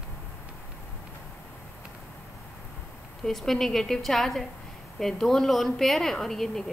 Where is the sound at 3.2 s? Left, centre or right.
Centre.